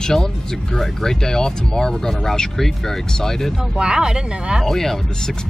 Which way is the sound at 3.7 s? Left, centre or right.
Right.